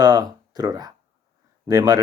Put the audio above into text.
들어라. 내 말을.